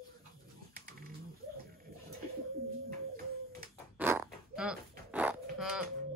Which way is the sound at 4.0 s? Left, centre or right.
Centre.